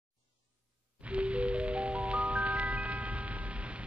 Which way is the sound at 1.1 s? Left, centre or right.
Right.